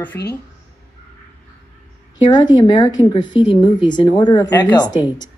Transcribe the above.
Graffiti? Here are the American Graffiti movies in order of release date.